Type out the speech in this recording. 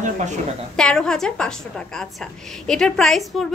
500 টাকা। 13,500 টাকা। আচ্ছা, এটার প্রাইস পড়বে।